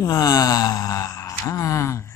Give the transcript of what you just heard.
Ah.